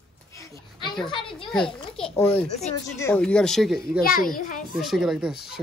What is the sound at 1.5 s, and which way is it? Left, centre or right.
A child's voice, centre.